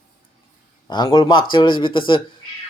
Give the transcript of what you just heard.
आंघोळ मागच्या वेळेस बी तसं.